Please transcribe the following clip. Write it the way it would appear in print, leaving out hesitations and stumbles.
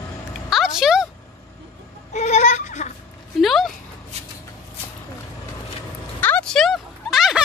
Ouch! No? Ouch!